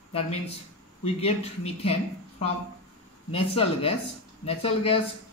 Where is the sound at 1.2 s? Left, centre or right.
Centre.